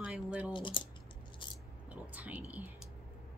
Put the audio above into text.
My little tiny.